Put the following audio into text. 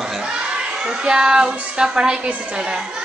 है। तो क्या उसका पढ़ाई कैसे चल रहा है?